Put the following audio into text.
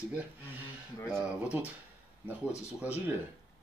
Себя. Вот тут находится сухожилие.